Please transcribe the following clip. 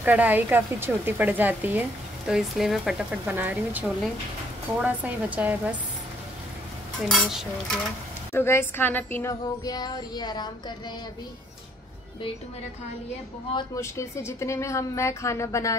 कढ़ाई काफ़ी छोटी पड़ जाती है तो इसलिए मैं फटाफट बना रही हूँ छोले। थोड़ा सा ही बचा है बस, फिनिश हो गया। तो गाइस खाना पीना हो गया है और ये आराम कर रहे हैं अभी। बेटू मेरा खा लिया है बहुत मुश्किल से, जितने में मैं खाना बना।